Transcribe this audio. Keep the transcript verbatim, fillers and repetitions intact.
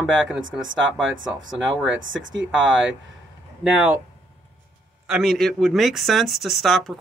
Back and it's gonna stop by itself. So now we're at sixty I. Now, I mean, it would make sense to stop recording.